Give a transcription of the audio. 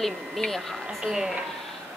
ริมนี่ค่ะ โอเค ซึ่ง